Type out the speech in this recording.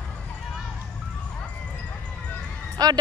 Oh.